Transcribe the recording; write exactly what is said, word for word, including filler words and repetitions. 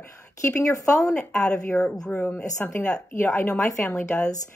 Keeping your phone out of your room is something that, you know, I know my family does.